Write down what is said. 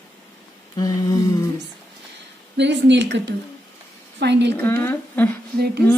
Where is nail cutter? Find nail cutter. Where it is?